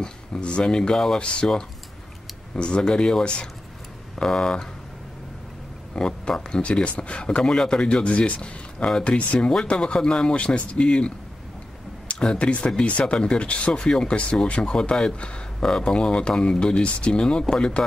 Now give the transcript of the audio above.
Замигало все, загорелось. Вот так, интересно. Аккумулятор идет здесь 3,7 вольта выходная мощность и 350 ампер часов емкости. В общем, хватает, по-моему, там до 10 минут полетать.